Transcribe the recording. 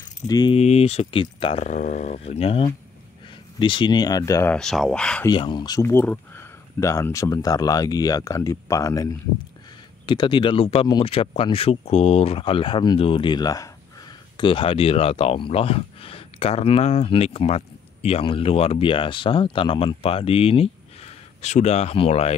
Di sekitarnya di sini ada sawah yang subur dan sebentar lagi akan dipanen. Kita tidak lupa mengucapkan syukur alhamdulillah kehadirat Allah karena nikmat yang luar biasa tanaman padi ini sudah mulai.